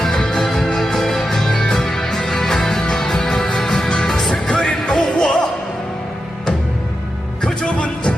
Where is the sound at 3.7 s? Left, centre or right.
Left.